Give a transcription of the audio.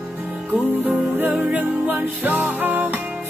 孤独的人晚上。